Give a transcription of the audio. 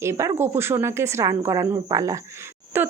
এবার গোপুসোনাকে স্নান করানোর পালা। তো।